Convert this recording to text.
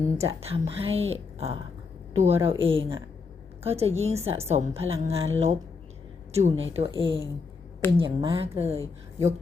จะทำให้ ตัวเราเองอ่ะ ก็จะยิ่งสะสมพลังงานลบ อยู่ในตัวเองเป็นอย่างมากเลยยก